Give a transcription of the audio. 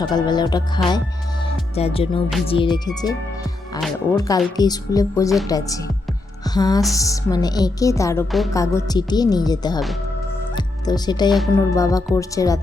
সকালবেলা ওটা খায়, যার জন্য ভিজিয়ে রেখেছে। আর ওর কালকে স্কুলে প্রজেক্ট আছে, হাঁস মানে এঁকে তার উপর কাগজ চিটিয়ে নিয়ে যেতে হবে। তো সেটাই এখন ওর বাবা করছে।